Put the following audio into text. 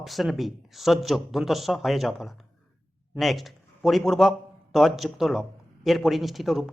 Option B সহ্য, দন্তস্ব হয়ে জফলা। Next, পরিপূর্বক তজ্যুক্ত লব এর পরিনিষ্ঠিত রূপ।